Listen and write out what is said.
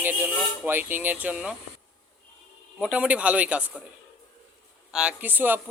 এর জন্য, হোয়াইটিংয়ের জন্য মোটামুটি ভালোই কাজ করে। আর কিছু আপু।